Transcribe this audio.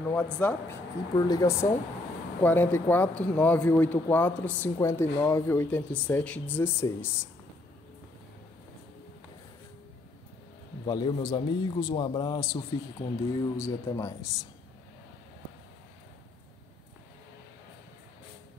No WhatsApp e por ligação 44 984 59 87 16. Valeu, meus amigos, um abraço, fique com Deus e até mais.